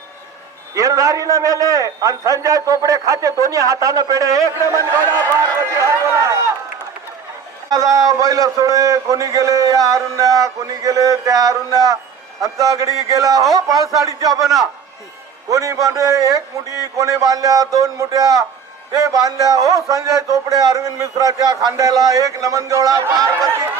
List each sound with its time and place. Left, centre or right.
0.8 s a man's voice: right
7.7 s a man's voice: right
14.4 s a man's voice: centre
15.4 s a man's voice: right